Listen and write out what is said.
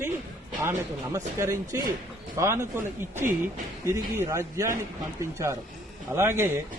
ఆమెకు నమస్కరించి కానుకలు ఇచ్చి తిరిగి రాజ్యానికి పంపించారు. అలాగే.